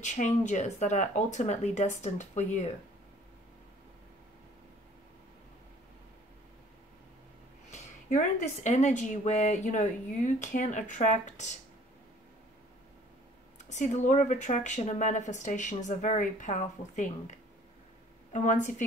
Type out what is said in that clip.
Changes that are ultimately destined for you. You're in this energy where you can attract. See, the law of attraction and manifestation is a very powerful thing. And once you